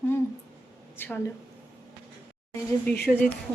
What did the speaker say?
চলো। এই যে বিশ্বজিৎ।